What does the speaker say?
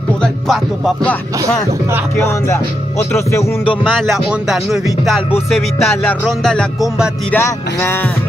Poda el pasto, papá. ¿Qué onda? Otro segundo más, la onda no es vital. Vos evitás la ronda, la comba tirás. Nah.